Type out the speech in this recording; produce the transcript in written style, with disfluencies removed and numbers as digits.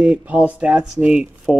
Paul Stastny for